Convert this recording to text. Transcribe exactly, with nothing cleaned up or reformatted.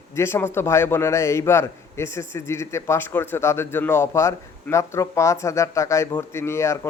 যে সমস্ত ভাই বোনেরা এইবার এসএসসি জিডিতে পাশ করেছে, তাদের জন্য অফার, মাত্র পাঁচ হাজার টাকায় ভর্তি নিয়ে আর।